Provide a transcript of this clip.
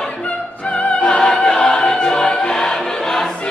I've got a joy everlasting.